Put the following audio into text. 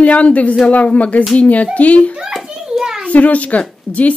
Гирлянды взяла в магазине Окей. Сережка, 10.